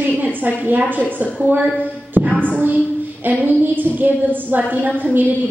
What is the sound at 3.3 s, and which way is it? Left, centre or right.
A woman's voice, right.